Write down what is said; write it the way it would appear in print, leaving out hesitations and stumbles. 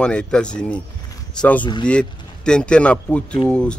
Na États-Unis, sans oublier Tente na Putu.